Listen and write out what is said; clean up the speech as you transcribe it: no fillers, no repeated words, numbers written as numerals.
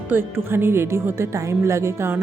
তো একটুখানি রেডি হতে টাইম লাগে, কারণ।